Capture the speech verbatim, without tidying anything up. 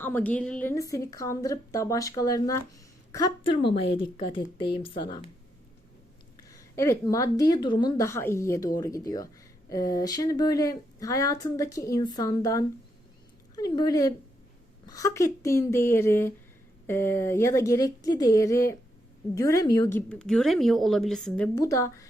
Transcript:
Ama gelirlerini seni kandırıp da başkalarına kaptırmamaya dikkat et diyeyim sana. Evet, maddi durumun daha iyiye doğru gidiyor. Ee, şimdi böyle hayatındaki insandan hani böyle hak ettiğin değeri e, ya da gerekli değeri göremiyor gibi göremiyor olabilirsin ve bu da.